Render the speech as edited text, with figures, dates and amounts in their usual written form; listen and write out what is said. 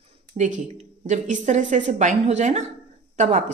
देखिए जब इस तरह से ऐसे बाइंड हो जाए ना, तब आप